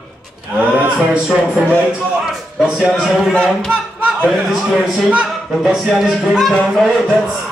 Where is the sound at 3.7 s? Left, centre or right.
Right.